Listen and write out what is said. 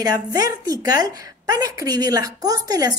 Vertical van a escribir las constelaciones.